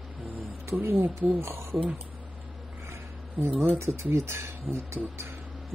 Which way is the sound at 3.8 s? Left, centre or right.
Right.